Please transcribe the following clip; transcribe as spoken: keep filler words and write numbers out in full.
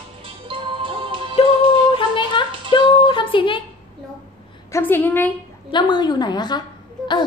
ดูทำไงคะ ดูทำเสียงไง นก ทำเสียงยังไง แล้วมืออยู่ไหนอะคะ เออ